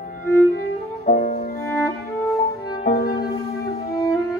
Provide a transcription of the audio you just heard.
(no speech)